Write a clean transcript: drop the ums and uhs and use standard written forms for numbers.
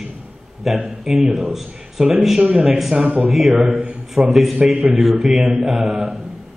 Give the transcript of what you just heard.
Than any of those. So let me show you an example here from this paper in the European